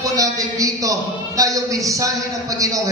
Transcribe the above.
Po natin dito na yung mensahe ng Panginoong.